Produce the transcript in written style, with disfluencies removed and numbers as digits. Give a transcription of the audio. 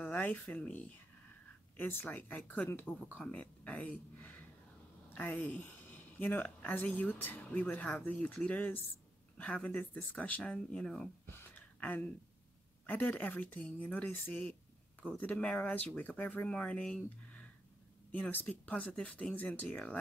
Life in me, it's like I couldn't overcome it. I, you know, as a youth, we would have the youth leaders having this discussion, you know, and I did everything. You know, they say, go to the mirror as you wake up every morning, you know, speak positive things into your life.